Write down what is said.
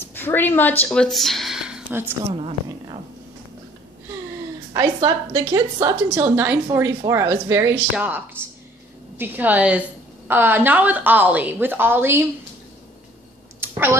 Pretty much what's going on right now. The kids slept until 9:44. I was very shocked because, not with Ollie. With Ollie, I